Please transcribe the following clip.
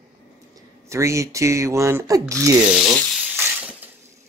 3, 2, 1, go.